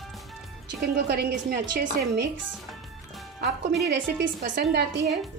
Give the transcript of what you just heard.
Chicken को करेंगे इसमें अच्छे से मिक्स। आपको मेरी रेसिपीज़ पसंद आती है।